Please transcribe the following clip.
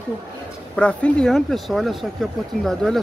Para fim de ano, pessoal, olha só que oportunidade, olha.